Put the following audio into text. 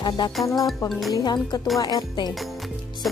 Adakanlah pemilihan ketua RT.